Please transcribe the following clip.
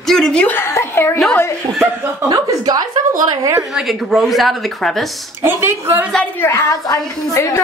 Dude, if you have a hairy ass, No, because guys have a lot of hair and like it grows out of the crevice. If it grows out of your ass, I'm concerned.